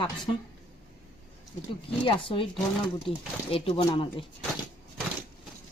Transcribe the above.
চাওকচোন, এইটো কি আচৰিত ধৰণৰ গুটি। এইটো বনাম আজি।